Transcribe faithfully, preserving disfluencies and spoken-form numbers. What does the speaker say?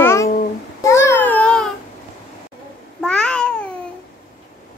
Bye.